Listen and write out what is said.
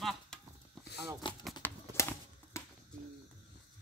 Alo.